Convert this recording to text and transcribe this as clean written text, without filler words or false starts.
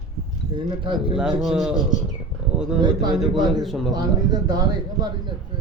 আল্লাহ অনুমতি ব্যতীত কোনো কিছু সম্ভব না। পানিতে দাঁড় রেখে বাড়ি।